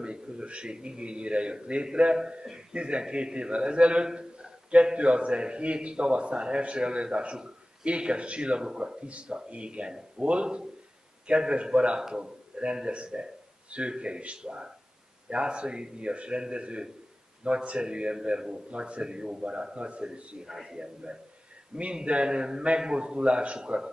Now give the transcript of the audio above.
Közösség igényére jött létre 12 évvel ezelőtt, 2007 tavaszán első előadásuk Ékes csillagok a tiszta égen volt. Kedves barátom rendezte, Szőke István. Jászai díjas rendező, nagyszerű ember volt, nagyszerű jó barát, nagyszerű színházi ember. Minden megmozdulásukat,